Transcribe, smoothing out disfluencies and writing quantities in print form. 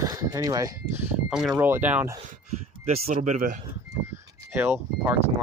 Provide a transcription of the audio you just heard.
Anyway, I'm gonna roll it down this little bit of a hill parking lot.